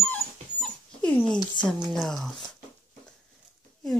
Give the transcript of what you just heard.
You need some love. You